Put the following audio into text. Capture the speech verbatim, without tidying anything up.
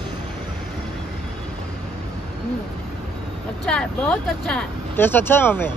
अच्छा है, बहुत अच्छा है। टेस्ट अच्छा है मम्मी।